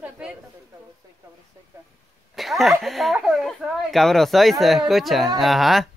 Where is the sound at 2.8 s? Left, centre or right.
Centre.